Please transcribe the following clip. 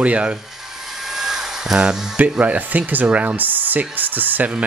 Audio bitrate I think is around 6 to 7